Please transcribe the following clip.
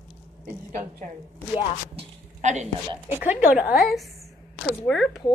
It just goes to charity. Yeah. I didn't know that. It could go to us, because we're poor.